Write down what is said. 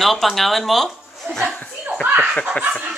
Ano pangalan mo? Sino ka?